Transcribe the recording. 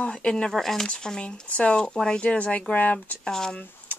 It never ends for me. So what I did is I grabbed